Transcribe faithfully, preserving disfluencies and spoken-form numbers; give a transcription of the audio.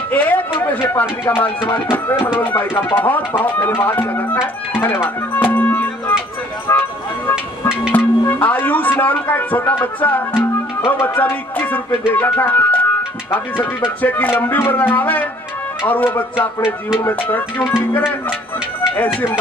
एक रुपए से पार्टी का मान सम्मान करते हैं। बलवंत भाई का बहुत बहुत धन्यवाद किया जाता है, धन्यवाद। आयुष नाम का एक छोटा बच्चा, वो बच्चा भी इक्कीस रुपए दे गया था। दादी सती बच्चे की लंबी उम्र लगावे और वो बच्चा अपने जीवन में तरक्की उन्नति करे, ऐसी हम।